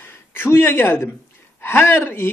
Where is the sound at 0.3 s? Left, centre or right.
Left.